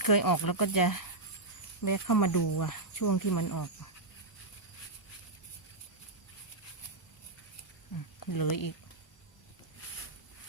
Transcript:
เคยออกแล้วก็จะ แวะเข้ามาดูอะช่วงที่มันออก เหลืออีก